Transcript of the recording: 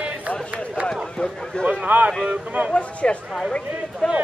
Wasn't high, Blue. Come on. It was chest high, right to the belt.